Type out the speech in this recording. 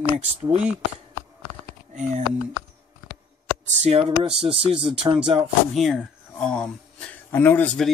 Next week and see how the rest of the season turns out from here. I know this video